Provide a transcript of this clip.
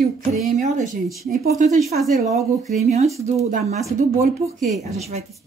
O creme, olha, gente, é importante a gente fazer logo o creme antes da massa do bolo, porque a gente vai